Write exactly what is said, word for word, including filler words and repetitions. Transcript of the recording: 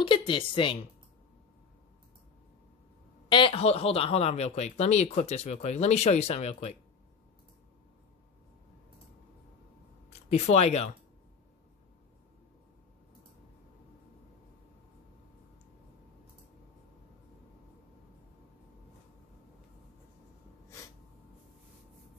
Look at this thing. And hold, hold on, hold on real quick. Let me equip this real quick. Let me show you something real quick. Before I go.